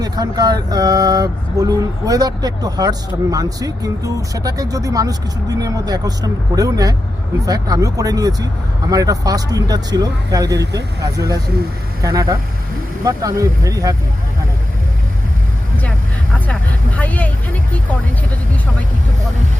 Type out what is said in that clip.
এখানকার বলুন ওয়েদারটা একটু হার্শ আমি মানছি, কিন্তু সেটাকে যদি মানুষ কিছুদিনের মধ্যে অ্যাকাস্টম করেও নেয়, ইনফ্যাক্ট আমিও করে নিয়েছি। আমার এটা ফার্স্ট উইন্টার ছিল ক্যালগেরিতে as well as in Canada, but আমি ভেরি হ্যাপি এখানে। যাক, আচ্ছা ভাইয়া এখানে কি করেন সেটা যদি সবাইকে একটু বলেন।